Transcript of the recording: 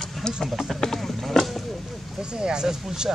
Poi sono bastardi. Questo è.